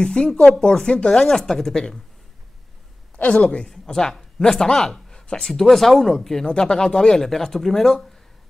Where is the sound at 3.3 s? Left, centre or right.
Centre.